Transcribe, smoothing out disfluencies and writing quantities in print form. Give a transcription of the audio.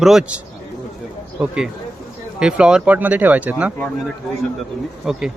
Broach. Okay, हे flower पॉटमध्ये ठेवायचे आहेत ना? प्लॉटमध्ये ठेवू शकता तुम्ही. ओके.